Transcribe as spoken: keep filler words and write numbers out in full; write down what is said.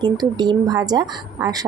কিন্তু ডিম ভাজা আর।